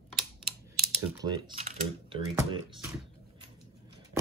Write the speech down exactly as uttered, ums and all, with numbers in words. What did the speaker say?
Two clicks, three, three clicks.